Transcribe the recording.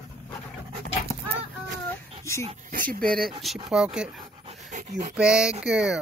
Uh-oh. She bit it. She broke it. You bad girl.